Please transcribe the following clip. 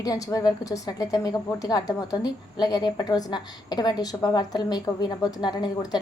వీడియోని చివరి వరకు చూసినట్లయితే మీకు పూర్తిగా అర్థమవుతుంది. అలాగే రేపటి రోజున ఎటువంటి శుభవార్తలు మీకు వినబోతున్నారనేది కూడా.